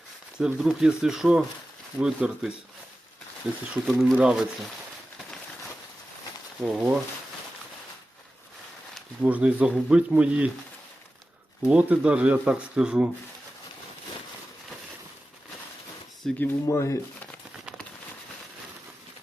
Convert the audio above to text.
Це вдруг, если що, витертись. Если что-то не нравится. Ого. Тут можна і загубить мої лоти даже, я так скажу. Стільки бумаги.